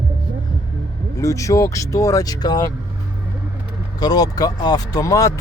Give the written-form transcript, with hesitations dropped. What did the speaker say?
Лючок, шторочка, коробка автомат.